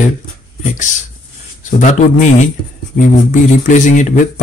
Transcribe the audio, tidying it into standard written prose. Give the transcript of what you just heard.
X. So that would mean we would be replacing it with